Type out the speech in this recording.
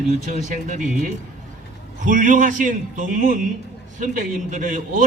유치원생들이 훌륭하신 동문 선배님들의.